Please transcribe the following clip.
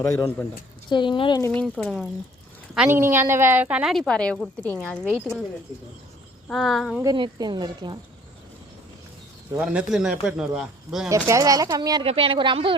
ரூபாய்க்கு ரவுண்ட் பண்ணிட்டேன். சரி, இன்னும் ரெண்டு மீன் போடுங்க. அன்றைக்கி நீங்கள் அந்த கண்ணாடி பாறையை கொடுத்துட்டீங்க, அது வெயிட்டு. அங்கே நிறுத்தி இருந்திருக்கலாம். வர நெத்திலி என்ன எப்போ எட்டுன்னு வருவா? எப்பயாவது விலை கம்மியாக இருக்கப்ப எனக்கு ஒரு 50.